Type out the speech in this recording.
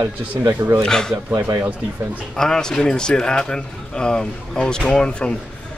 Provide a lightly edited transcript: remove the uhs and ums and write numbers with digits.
It just seemed like a really heads-up play by y'all's defense. I honestly didn't even see it happen. I was going from